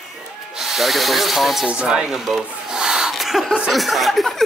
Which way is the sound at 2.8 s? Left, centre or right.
Centre.